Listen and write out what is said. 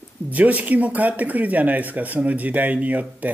常識も変わってくるじゃないですか、その時代によって。